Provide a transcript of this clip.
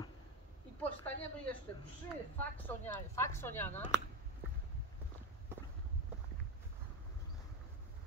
I postaniemy jeszcze przy faksoniana.